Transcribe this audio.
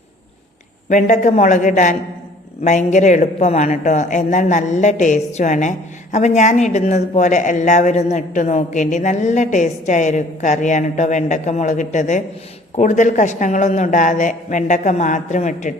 വെണ്ടക്ക മുളകിടാൻ ഭയങ്കര എളുപ്പമാണ് കേട്ടോ, എന്നാൽ നല്ല ടേസ്റ്റുമാണ്. അപ്പം ഞാൻ ഇടുന്നത് പോലെ എല്ലാവരും ഒന്ന് ഇട്ട് നോക്കേണ്ടി. നല്ല ടേസ്റ്റായൊരു കറിയാണ് കേട്ടോ വെണ്ടക്ക മുളകിട്ടത്. കൂടുതൽ കഷ്ണങ്ങളൊന്നും ഇടാതെ വെണ്ടക്ക മാത്രം ഇട്ടിട്ട്.